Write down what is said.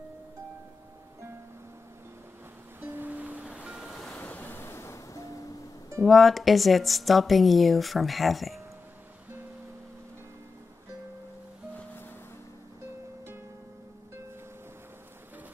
What is it stopping you from having?